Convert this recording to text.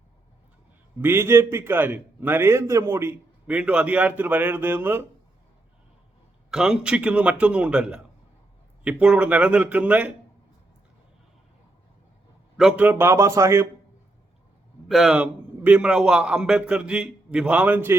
BJPക്കാർ നരേന്ദ്രമോദി വീണ്ടും അധികാരത്തിൽ വരരുതെന്ന് കാക്ഷിക്കുന്നത് മറ്റൊന്നുകൊണ്ടല്ല. ഇപ്പോൾ ഇവിടെ നിലനിൽക്കുന്ന ഡോക്ടർ ബാബാ സാഹേബ് ഭീംറാവു അംബേദ്കർജി വിഭാവനം.